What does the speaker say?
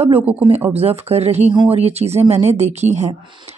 लोगों को मैं ऑब्ज़र्व कर रही हूँ और ये चीज़ें मैंने देखी हैं।